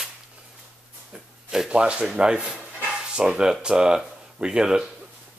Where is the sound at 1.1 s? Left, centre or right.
Centre.